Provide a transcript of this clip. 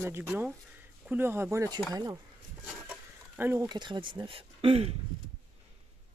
On a du blanc, couleur bois naturel, 1,99 €.